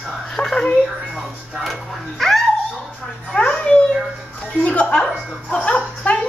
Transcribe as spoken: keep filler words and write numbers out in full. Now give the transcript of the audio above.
Hi. Hi. Can you go up? Go up. Climb.